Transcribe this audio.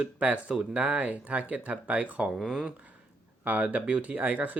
80 ได้ target ถัดไปของWTI ก็คือ